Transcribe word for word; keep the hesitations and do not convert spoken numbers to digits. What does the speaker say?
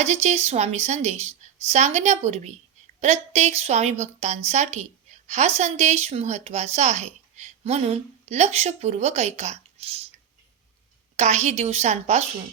आजचे स्वामी संदेश सांगण्यापूर्वी प्रत्येक स्वामी भक्तांसाठी हा संदेश महत्त्वाचा आहे, म्हणून लक्षपूर्वक ऐका. काही दिवसांपासून.